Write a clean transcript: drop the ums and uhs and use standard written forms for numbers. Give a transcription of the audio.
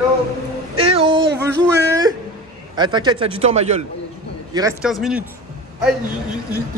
Eh oh, on veut jouer. Eh, t'inquiète, il y a du temps, ma gueule. Il reste 15 minutes. Ah,